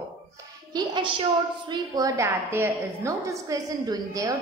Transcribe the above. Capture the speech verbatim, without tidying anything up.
He assured sweeper that there is no disgrace in doing their